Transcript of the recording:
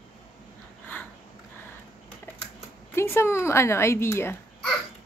Think some, ano, idea.